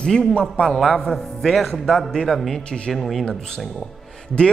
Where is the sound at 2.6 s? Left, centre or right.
Left.